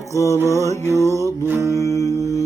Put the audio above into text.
Kala yolu.